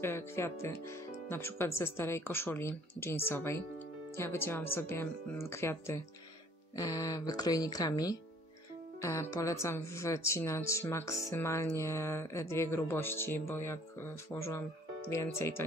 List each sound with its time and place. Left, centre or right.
0.0 s speech: centre